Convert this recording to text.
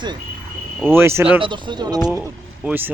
ও এসেল ও।